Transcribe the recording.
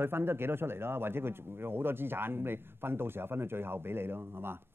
佢分得幾多出嚟啦，或者佢有好多資產，咁你分到時候分到最後俾你咯，係嘛？